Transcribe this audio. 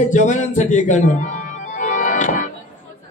जवानांसाठी एक गाणं.